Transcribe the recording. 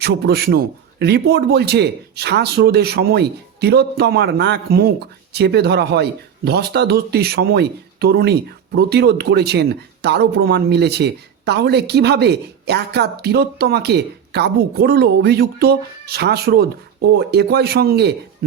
প্রশ্ন। রিপোর্ট বলছে শ্বাসরোধের সময় তিলোত্তমার নাক মুখ চেপে ধরা হয়, ধস্তাধস্তির সময় তরুণী প্রতিরোধ করেছেন, তারও প্রমাণ মিলেছে। তাহলে কিভাবে একা তিলোত্তমাকে কাবু করল অভিযুক্ত? শ্বাসরোধ ও একই সঙ্গে।